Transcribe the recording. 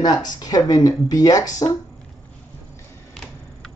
Canucks, Kevin Bieksa.